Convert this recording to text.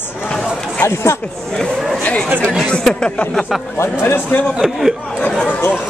I just came up with.